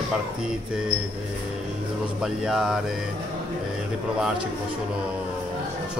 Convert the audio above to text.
Partite, lo sbagliare, riprovarci può solo